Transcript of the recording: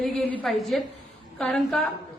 गेली पाहिजेत, कारण का?